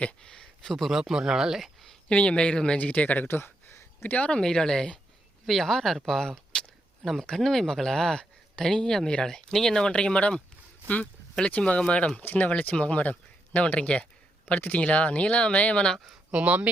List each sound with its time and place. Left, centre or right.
0.0 s speech: left
0.6 s speech: centre
0.9 s speech: centre
2.0 s speech: left
2.7 s speech: left
3.2 s a sound: left
4.1 s speech: left
4.4 s speech: centre
7.0 s speech: centre; by 12.2 s left
12.2 s speech: left
12.5 s speech: left
16.4 s speech: right